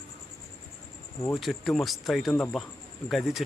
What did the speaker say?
ఓ చెట్టు మస్తు అవుతుందబ్బా, గది చెట్టు.